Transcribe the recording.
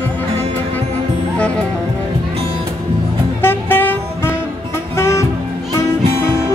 (no speech)